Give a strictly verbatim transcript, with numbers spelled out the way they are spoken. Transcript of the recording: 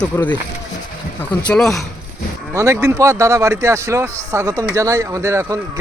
করে দিই। এখন চলো, অনেকদিন পর দাদা বাড়িতে আসলো, স্বাগতম জানাই। আমাদের এখন।